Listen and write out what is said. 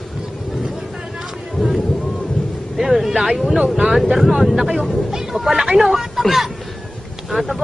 Ayun, ang layo no. Na-under no. Ang laki oh. Papalaki no. Nataba.